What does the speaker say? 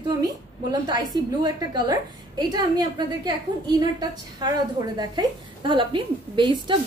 আমি বললাম তো আইসি ব্লু একটা কালার। এটা আমি আপনাদেরকে এখন ইনারটা ছাড়া ধরে দেখাই, তাহলে আপনি বেসটা।